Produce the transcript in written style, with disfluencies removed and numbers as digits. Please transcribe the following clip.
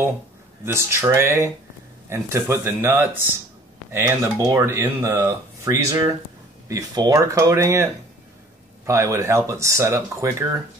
This tray and to put the nuts and the board in the freezer before coating it probably would help it set up quicker.